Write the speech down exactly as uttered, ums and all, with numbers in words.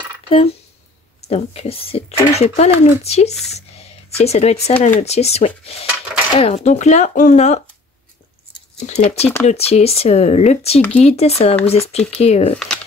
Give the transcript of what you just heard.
Donc c'est tout, j'ai pas la notice. Si, ça doit être ça la notice, oui. Alors, donc là, on a la petite notice, euh, le petit guide, ça va vous expliquer euh,